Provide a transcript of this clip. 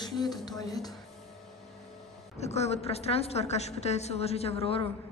Шли, это туалет. Такое вот пространство. Аркаша пытается уложить Аврору.